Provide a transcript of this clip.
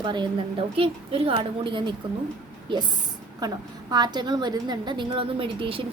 പറയുന്നുണ്ട്. ഓക്കെ, ഒരു കാർഡും കൂടി ഇങ്ങനെ നിൽക്കുന്നു. യെസ്, കണ്ടോ, മാറ്റങ്ങൾ വരുന്നുണ്ട്. നിങ്ങളൊന്ന് മെഡിറ്റേഷൻ.